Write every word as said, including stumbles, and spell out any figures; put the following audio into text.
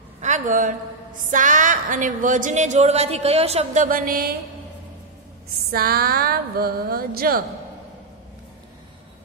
આગળ સા અને વજને જોડવાથી કયો શબ્દ બને? સાવજ.